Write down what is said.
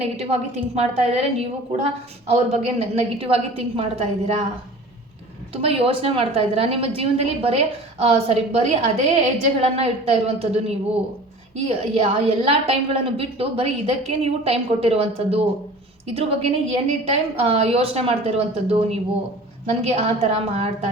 Negative ಆಗಿ think ಮಾಡ್ತಾ ಇದ್ದಾರೆ, ನೀವು ಕೂಡ ಅವ್ರ ಬಗ್ಗೆ ನೆಗೆಟಿವ್ ಆಗಿ ಥಿಂಕ್ ಮಾಡ್ತಾ ಇದ್ದೀರಾ. ತುಂಬ ಯೋಚನೆ ಮಾಡ್ತಾ ಇದ್ದೀರಾ. ನಿಮ್ಮ ಜೀವನದಲ್ಲಿ ಬರೀ ಅದೇ ಹೆಜ್ಜೆಗಳನ್ನು ಇಡ್ತಾ ಇರುವಂಥದ್ದು ನೀವು. ಈ ಎಲ್ಲ ಟೈಮ್ಗಳನ್ನು ಬಿಟ್ಟು ಬರೀ ಇದಕ್ಕೆ ನೀವು ಟೈಮ್ ಕೊಟ್ಟಿರುವಂಥದ್ದು. ಇದ್ರ ಬಗ್ಗೆನೇ ಎನಿ ಟೈಮ್ ಯೋಚನೆ ಮಾಡ್ತಾ ಇರುವಂಥದ್ದು ನೀವು. ನನಗೆ ಆ ಥರ ಮಾಡ್ತಾ.